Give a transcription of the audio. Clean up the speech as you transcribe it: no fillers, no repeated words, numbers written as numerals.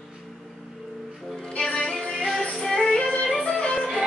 Is it easier to stay? Is it easier to go?